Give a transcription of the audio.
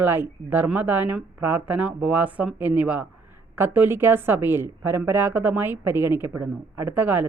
ധർമ്മദാനം, പ്രാർത്ഥന, ഉപവാസം എന്നിവ കത്തോലിക്കാ സഭയിൽ പരമ്പരാഗതമായി പരിഗണിക്കപ്പെടുന്നു. അടുത്ത കാലത്ത്.